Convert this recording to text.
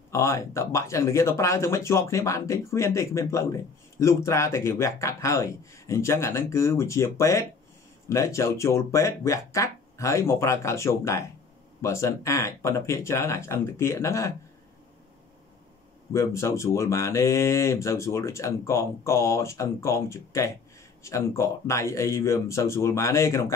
អើយតបាក់ឆ្អឹងត្រគាកទៅប្រើធ្វើម៉េចជាប់គ្នាបានទេ? គ្មានទេ គ្មានផ្លូវទេ លុះត្រាតែគេវះកាត់ហើយ។ អញ្ចឹងអាហ្នឹងគឺវិជាពេទ្យដែលចូលពេទ្យវះកាត់ហើយមកប្រើកាល់ស្យូមដែរ បើសិនអាច ប៉ុន្តែភាគច្រើនអាឆ្អឹងត្រគាកហ្នឹងវាមិនសូវស្រួលមកទេ មិនសូវស្រួលដូចឆ្អឹងកងក ឆ្អឹងកងចកេះ ឆ្អឹងកដៃអី វាមិនសូវស្រួលមកទេក្នុង។